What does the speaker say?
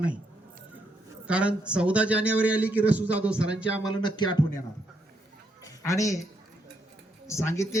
नाही, कारण 14 जानेवारी आली की रसू जाधव सरांची आम्हाला नक्की आठवण येणार. आणि सांगितले.